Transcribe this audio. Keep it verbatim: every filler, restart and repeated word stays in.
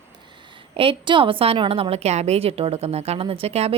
ഏറ്റവും അവസാനമാണ് നമ്മൾ ക്യാബേജ് ഇട്ട് കൊടുക്കുന്നത്. കാരണം എന്ന് വെച്ചാൽ ക്യാബേജ്.